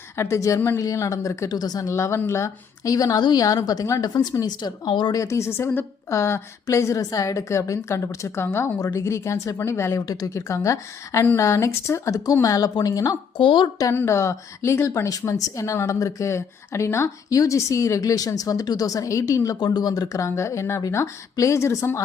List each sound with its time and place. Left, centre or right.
0.2 s a woman's voice: left
1.5 s speech: left
1.9 s a woman's voice: left
4.1 s speech: left
5.1 s a woman's voice: left
10.1 s a woman's voice: left
13.4 s speech: left
13.9 s a woman's voice: left
19.5 s speech: left
20.1 s a woman's voice: left